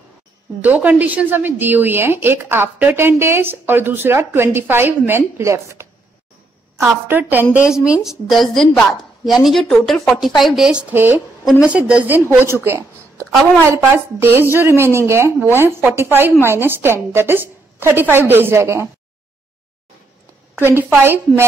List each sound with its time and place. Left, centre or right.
0.6 s a woman's voice: right
5.4 s speech: right
6.8 s a woman's voice: right
7.5 s a woman's voice: centre
10.9 s a woman's voice: right
11.6 s a woman's voice: centre
12.1 s a woman's voice: right
20.5 s a woman's voice: right